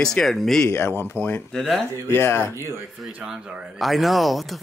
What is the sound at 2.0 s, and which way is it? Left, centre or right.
Speech, left.